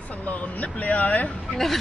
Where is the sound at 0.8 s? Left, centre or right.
Left.